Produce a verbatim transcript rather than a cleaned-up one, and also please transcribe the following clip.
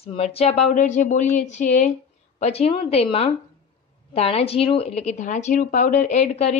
મરચાં પાવડર જે બોલીએ છીએ. પછી હું તેમાં ધાણા જીરું એટલે કે ધાણા જીરું પાવડર એડ કરી.